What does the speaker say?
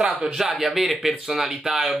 Già di avere personalità e ho